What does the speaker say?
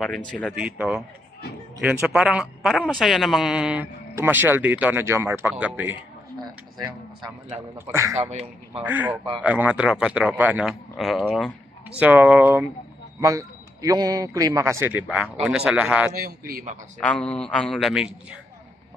Pa rin sila dito. Yun, so parang masaya namang pumasyal dito, no, Jomar, paggabi. Oo, masayang kasama, lalo na pagkasama yung mga tropa. Ang mga tropa-tropa, no? Oo. So, yung klima kasi, 'di ba? Una sa lahat, Una yung klima kasi. Ang lamig.